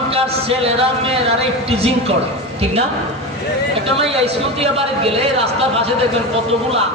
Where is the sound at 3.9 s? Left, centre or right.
Right.